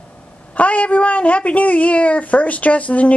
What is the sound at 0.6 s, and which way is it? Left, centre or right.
A woman's voice, left.